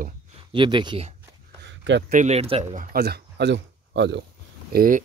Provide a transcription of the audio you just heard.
ये देखिए, कहते ही लेट जाएगा। आजा आ जाओ आ जाओ। ए।